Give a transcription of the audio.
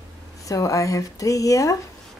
So I have 3 here.